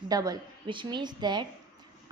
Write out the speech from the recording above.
Double, which means that.